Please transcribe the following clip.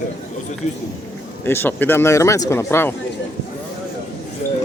І що, підемо на Вірменську направо?